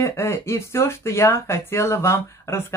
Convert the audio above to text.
И все, что я хотела вам рассказать.